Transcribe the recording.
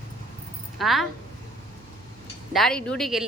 Daddy డ్యూటీకి.